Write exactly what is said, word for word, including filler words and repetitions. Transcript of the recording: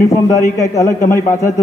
યુનિફોર્મધારી કંઈક અલગ તમારી પાછળ.